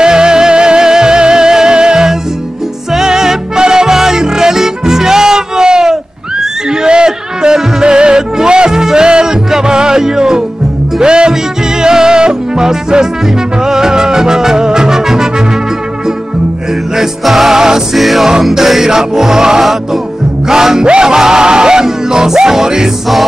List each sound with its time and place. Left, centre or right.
0.0 s music: right
6.7 s a sound: right
7.1 s music: right
17.2 s music: centre
17.6 s music: centre
17.9 s music: centre
18.8 s music: centre
19.6 s music: centre
20.4 s music: centre
20.8 s music: right